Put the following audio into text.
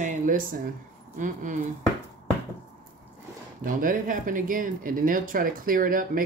Saying, listen, don't let it happen again. And then they'll try to clear it up, make